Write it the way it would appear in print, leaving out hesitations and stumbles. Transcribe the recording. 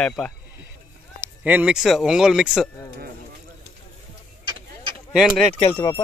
ಅಪ್ಪ ಏನು mix, Ongole mix. ಏನು ರೇಟ್ ಕೇಳ್ತೀವಪ್ಪ?